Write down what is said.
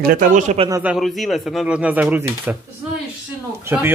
Для того, чтобы она загрузилась, она должна загрузиться. Знаєш, синок, Щоб її.